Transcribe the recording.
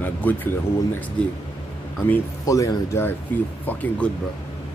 I'm good for the whole next day. I mean, fully energized, feel fucking good, bro.